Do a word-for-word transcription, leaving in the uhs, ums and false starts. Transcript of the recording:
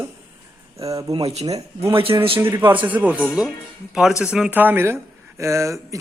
E, bu makine. Bu makinenin şimdi bir parçası bozuldu. Parçasının tamiri e,